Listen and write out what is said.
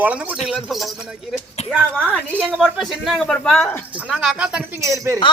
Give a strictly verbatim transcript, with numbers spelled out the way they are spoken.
குழந்தை குட்டி இல்லைன்னு சொல்ல வந்து நான். ஏவா, நீ எங்க பொறுப்பா, சின்ன எங்க பொறுப்பா? நாங்க அக்கா தங்கச்சிங்க ஏழு பேரு.